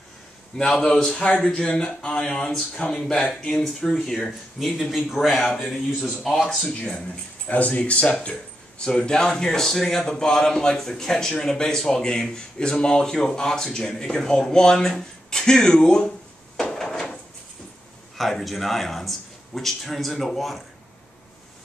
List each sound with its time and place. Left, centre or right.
0.6 s a man's voice: centre
7.4 s a man's voice: left; by 16.1 s centre
16.7 s drawer open or close: centre
18.1 s speech: centre